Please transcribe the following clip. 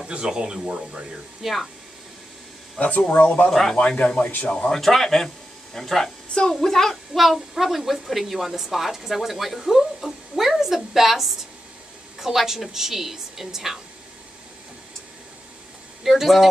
This is a whole new world right here. Yeah. That's what we're all about on the Wine Guy Mike Show, huh? I'm gonna try it, man. I'm gonna try it. So without, well, probably with putting you on the spot, because I wasn't going, where is the best collection of cheese in town? Or does it